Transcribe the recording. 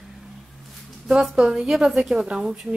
2,5 евро за килограмм. В общем,